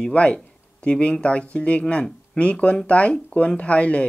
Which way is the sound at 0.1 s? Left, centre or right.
Left.